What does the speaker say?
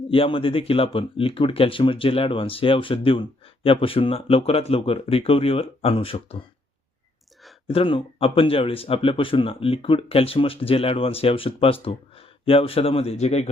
यामध्ये देखील आपण liquid calcium gel advance हे औषध देऊन या पशूंना लवकरात लवकर रिकव्हरीवर आणू शकतो. मित्रांनो, आपण ज्यावेळेस आपल्या पशूंना liquid calcium gel advance हे औषध पाजतो, या औषधामध्ये जे काही